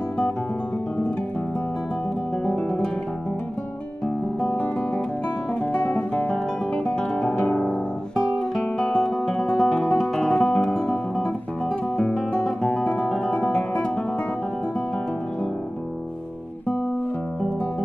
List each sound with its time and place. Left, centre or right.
2.4 s guitar: left
4.4 s guitar: left
7.4 s music: left
8.8 s guitar: centre
9.5 s music: centre